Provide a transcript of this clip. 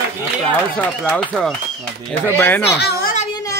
Aplauso, aplauso. Eso es bueno. Ahora viene.